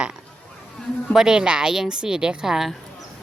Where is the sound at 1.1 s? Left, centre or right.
Centre.